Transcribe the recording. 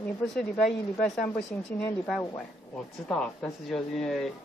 你不是礼拜一、礼拜三不行，今天礼拜五哎。我知道，但是就是因为。